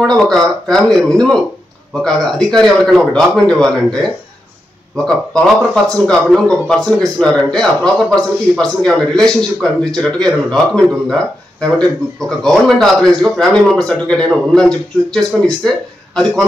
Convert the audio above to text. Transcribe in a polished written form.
కూడా ఒక family minimum ఒక అధికారి ఎవరికైనా ఒక డాక్యుమెంట్ ఇవ్వాలంటే ఒక ప్రాపర్ పర్సన్ కాకుండా ఇంకొక పర్సన్కి ఇస్తున్నారంటే ఆ ప్రాపర్ పర్సన్కి ఈ పర్సన్కి ఏమైనా రిలేషన్షిప్ కనిపించేటట్టుగా ఏదైనా డాక్యుమెంట్ ఉందా, లేకుంటే ఒక గవర్నమెంట్ ఆథరైజ్డ్గా family member certificate అయినా ఉందని చెప్పి చూస్ చేసుకొని ఇస్తే అది.